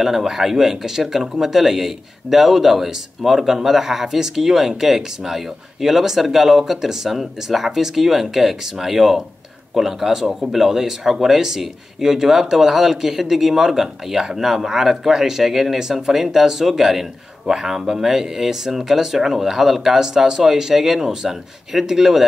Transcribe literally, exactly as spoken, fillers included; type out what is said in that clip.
Kalena waxaa U N-ka shirkan ku matalayay Daawud Aweys Morgan, madaxa xafiiska U N K ee Kismaayo, iyo laba sargaal oo ka tirsan isla xafiiska U N K ee Kismaayo. Kulankaas oo ku bilowday isxog waraysi iyo jawaabta wadahadalkii Xidigii Morgan ayaa xubnaha mucaaradka waxay sheegeen inaysan fariintaas soo gaarin, waxaanba ma aysan kala socon wadahadalkaas, taasoo ay sheegeen inuusan Xidig la wada.